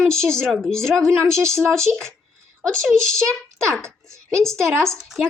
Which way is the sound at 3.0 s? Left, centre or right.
Centre.